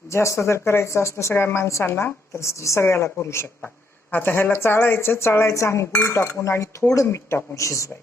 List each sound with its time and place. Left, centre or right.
0.1 s a woman's voice: left